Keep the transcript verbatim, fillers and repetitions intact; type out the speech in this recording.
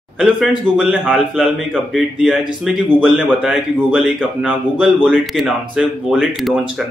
Hello friends, Google ने हाल फिलहाल में एक अपडेट दिया है जिसमें कि गूगल ने बताया कि गूगल एक अपना गूगल वॉलेट के नाम से वॉलेट लॉन्च करने।